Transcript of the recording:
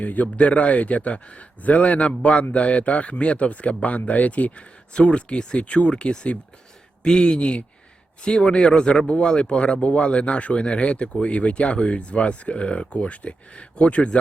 Обдирають, это зелена банда, это ахметовська банда, эти сурскіси, чуркіси, піні. Всі вони розграбували, пограбували нашу енергетику і витягують з вас кошти. Хочуть.